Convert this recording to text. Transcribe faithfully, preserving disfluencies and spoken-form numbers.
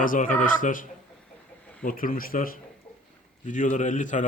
Bazı arkadaşlar oturmuşlar. Videolara elli tane.